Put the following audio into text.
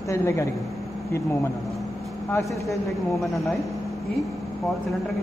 സ്റ്റേജിലേക്കായിരിക്കും heat movement ഉണ്ടാകുന്നത്. Axial സ്റ്റേജിലേക്ക് movement ഉണ്ടായി ഈ സിലിണ്ടറിക്കൽ.